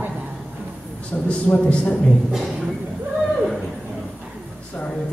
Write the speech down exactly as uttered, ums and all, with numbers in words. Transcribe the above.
So this is what they sent me. Sorry.